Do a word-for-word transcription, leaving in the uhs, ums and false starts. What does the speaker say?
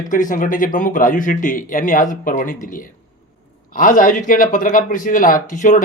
शेतकरी संघटनेचे प्रमुख राजू शेट्टी यांनी आज परभणीत दिली आहे. आज आयोजित केलेल्या पत्रकार परिषदेला किशोर.